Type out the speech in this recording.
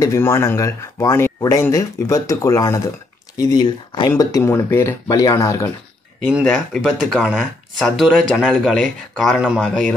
விமானங்கள் வானில் உடைந்து விபத்துக்குள்ளானது. இதில் 53 பேர் பலியானார்கள். இந்த விபத்துக்கான சதுர ஜன்னல்களே காரணமாக.